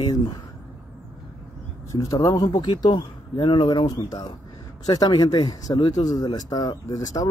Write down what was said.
Mismo. Si nos tardamos un poquito, ya no lo hubiéramos contado. Pues ahí está, mi gente. Saluditos desde Establo.